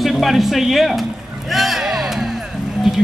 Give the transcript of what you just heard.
Everybody say yeah. Yeah. Did you